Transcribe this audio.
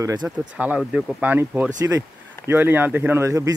रहेछ। त्यो छाला उद्योगको पानी फोहोर सिधै यो अहिले यहाँ देखिरहनु भएको।